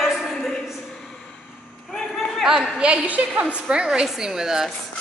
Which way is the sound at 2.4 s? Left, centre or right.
Centre.